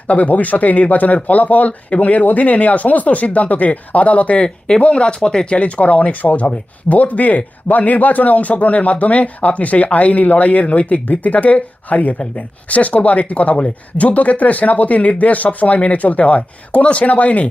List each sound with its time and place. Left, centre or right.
0.1 s speech: left
4.4 s speech: centre
5.5 s speech: left